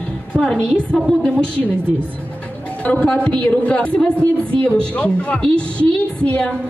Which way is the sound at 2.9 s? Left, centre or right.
Left.